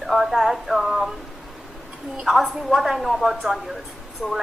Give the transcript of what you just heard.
That he asked me what I know about John Deere. So.